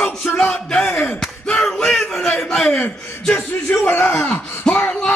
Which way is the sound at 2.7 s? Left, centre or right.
Left.